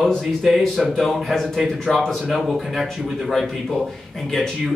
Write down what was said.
These days, so don't hesitate to drop us a note. We'll connect you with the right people and get you